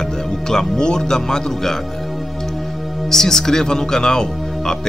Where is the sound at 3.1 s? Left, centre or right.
Centre.